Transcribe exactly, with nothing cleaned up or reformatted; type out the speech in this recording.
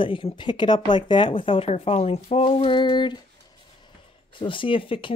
You can pick it up like that without her falling forward. So we'll see if it can.